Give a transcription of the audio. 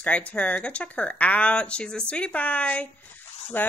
Subscribe to her. Go check her out. She's a sweetie pie. Love.